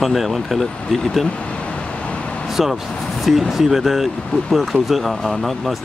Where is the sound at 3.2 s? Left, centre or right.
Centre.